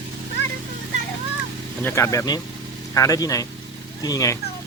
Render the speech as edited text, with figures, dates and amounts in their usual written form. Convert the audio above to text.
บรรยากาศแบบนี้ หาได้ที่ไหน ที่นี่ไง